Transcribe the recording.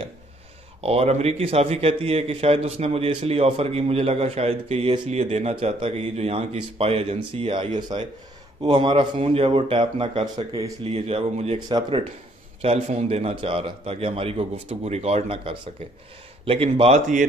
और अमेरिकी सहाफ़ी कहती है कि शायद उसने मुझे इसलिए ऑफ़र की, मुझे लगा शायद कि ये इसलिए देना चाहता कि ये जो यहाँ की स्पाई एजेंसी है ISI, वो हमारा फ़ोन जो है वो टैप ना कर सके, इसलिए जो है वो मुझे एक separate cell phone देना चाह रहा ताकि हमारी कोई गुफ्तगू रिकॉर्ड ना कर सके। लेकिन बात ये।